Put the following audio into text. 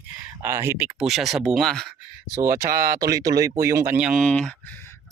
Hitik po siya sa bunga. So at saka tuloy-tuloy po yung kanyang